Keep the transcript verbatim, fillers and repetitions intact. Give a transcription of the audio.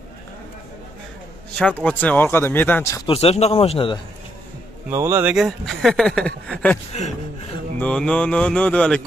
Shart ochsang, orqada metan chiqib tursa shunaqa mashinada. Nima bo'ladi, aka? No, no, no, no deb haligi.